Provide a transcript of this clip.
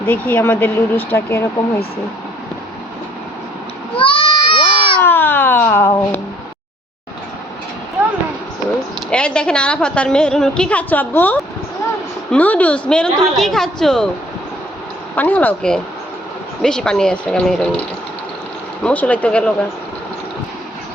দেখি আমাদের লুডুসটা কিরকম হয়েছে। ওয়াও! এই দেখেন আরাফাত আর মেহরুন কি খাচ্ছ আব্বু? নুডলস। মেহরুন তুমি কি খাচ্ছ? পানি হলো ওকে, বেশি পানি আছে গা মেহরুন, মশলাই তো গেল গা।